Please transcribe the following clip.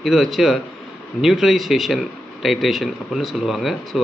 இது வச்சு neutralisation titration அப்படின்னு சொல்லுவாங்க. ஸோ